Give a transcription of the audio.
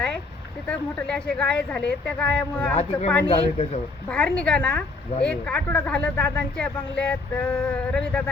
आहे तिथं मोठले असे गाय झाले, त्या गायामुळे आमचं पाणी बाहेर निघाना. एक आठवडा झालं दादांच्या बंगल्यात, रविदादा.